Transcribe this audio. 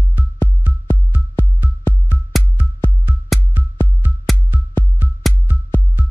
(no speech)